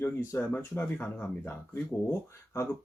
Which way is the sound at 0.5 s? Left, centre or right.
Left.